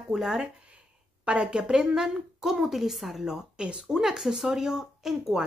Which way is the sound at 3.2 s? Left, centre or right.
Centre.